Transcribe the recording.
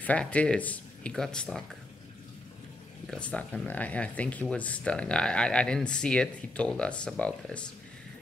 Fact is, he got stuck. He got stuck, and I think he was telling, I didn't see it. He told us about this.